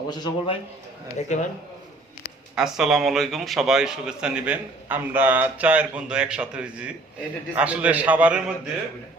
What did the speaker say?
অবশ্যই সবল ভাই দেখতে পারেন। আসসালামু আলাইকুম, সবাই শুভেচ্ছা নেবেন। আমরা চায়ের বন্ধু একসাথে হয়েছি। আসলে সাভারের মধ্যে।